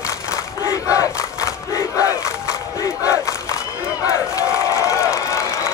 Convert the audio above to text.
Defense! Defense! Defense! Defense!